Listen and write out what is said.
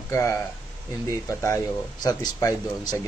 Hindi pa tayo satisfied doon sa